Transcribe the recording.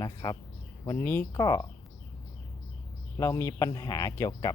นะครับ วันนี้ก็ เรามีปัญหาเกี่ยวกับ